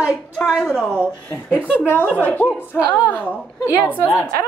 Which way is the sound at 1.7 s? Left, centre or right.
Left.